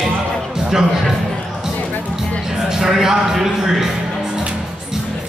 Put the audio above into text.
Junction. Starting off 2 to 3.